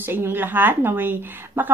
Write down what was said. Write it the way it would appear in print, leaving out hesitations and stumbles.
Sa inyong lahat. Naway.